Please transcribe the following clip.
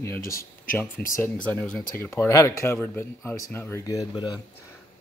just junk from sitting because I knew I was going to take it apart. I had it covered, but obviously not very good. But